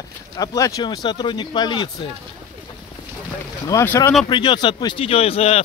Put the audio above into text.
Оплачиваемый сотрудник полиции. Но вам все равно придется отпустить его из-за.